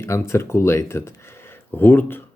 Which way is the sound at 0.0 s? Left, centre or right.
Left.